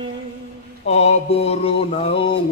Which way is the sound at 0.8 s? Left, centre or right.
Left.